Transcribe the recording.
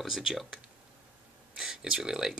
Was a joke. It's really late.